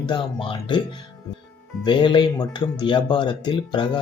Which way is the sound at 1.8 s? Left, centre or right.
Centre.